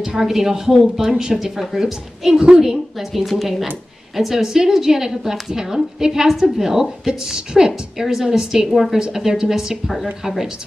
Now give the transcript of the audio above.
Targeting a whole bunch of different groups, including lesbians and gay men. And so as soon as Janet had left town, they passed a bill that stripped Arizona state workers of their domestic partner coverage. It's